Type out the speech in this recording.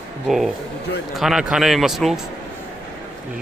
वो खाना खाने में मसरूफ़।